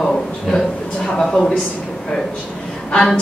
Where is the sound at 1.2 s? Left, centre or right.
Centre.